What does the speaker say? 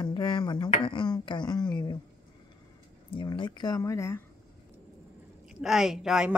Thành ra mình không có cần ăn nhiều. Giờ mình lấy cơm mới đã. Đây, rồi.